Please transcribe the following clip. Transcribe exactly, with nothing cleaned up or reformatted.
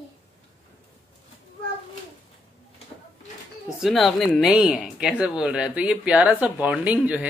तो सुना आपने, नहीं है कैसे बोल रहा है। तो ये प्यारा सा बॉन्डिंग जो है।